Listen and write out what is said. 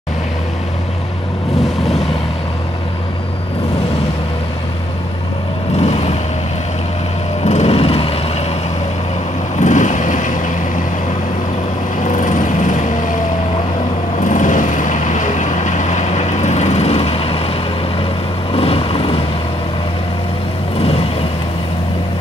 (no speech)